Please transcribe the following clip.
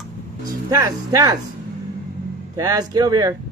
Taz, Taz! Taz, get over here.